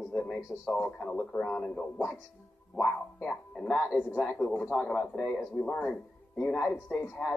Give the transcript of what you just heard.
That makes us all kind of look around and go, what? Wow. Yeah. And that is exactly what we're talking about today as we learned the United States has.